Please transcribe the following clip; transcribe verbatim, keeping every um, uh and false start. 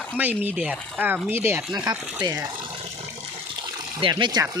ไม่มีแดดอ่ามีแดดนะครับ แต่ แดดไม่จัด